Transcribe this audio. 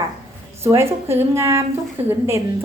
สวยทุกผืนงามทุกผืนเด่น